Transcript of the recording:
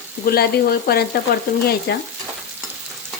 गुलाबी होईपर्यंत परतून घ्यायचा.